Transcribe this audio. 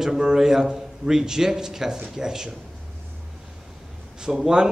Maria reject Catholic Action. For one